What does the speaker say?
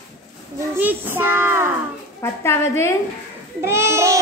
Rickshaw. 10வது.